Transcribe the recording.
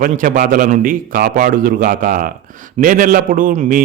ప్రపంచ బాధల నుండి కాపాడుదురుగాక. నేనెల్లప్పుడూ మీ.